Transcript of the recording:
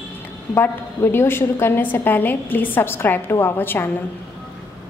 But video शुरू करने से पहले please subscribe to our channel.